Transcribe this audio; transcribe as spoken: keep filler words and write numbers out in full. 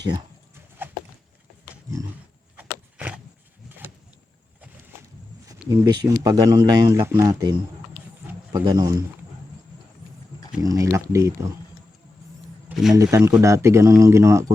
Siya. Yan. Imbes yung pag ganun lang yung lock natin, pag ganun, yung may lock dito. Pinalitan ko dati, ganun yung ginawa ko.